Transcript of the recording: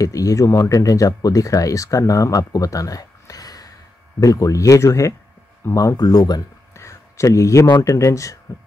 ये जो mountain range आपको दिख रहा है इसका नाम आपको बताना है। बिल्कुल, ये जो है माउंट लोगन। चलिए, ये माउंटेन रेंज।